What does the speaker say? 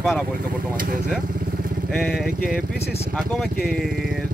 Πάρα πολύ το Πορτο Μαλτέζε. Και επίσης ακόμα και